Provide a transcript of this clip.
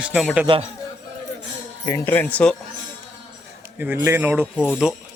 ಕೃಷ್ಣ ಮಠದ ಎಂಟ್ರೆನ್ಸು ನೀವು ಇಲ್ಲೇ ನೋಡಬಹುದು.